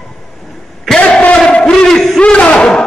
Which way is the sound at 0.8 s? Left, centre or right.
Centre.